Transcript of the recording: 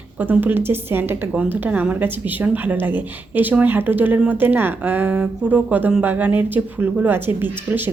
কদম ফুলের যে সেন্ট, একটা গন্ধটা না আমার কাছে ভীষণ ভালো লাগে। এই সময় হাঁটু জলের মধ্যে না পুরো কদম বাগানের যে ফুলগুলো আছে, বীজগুলো।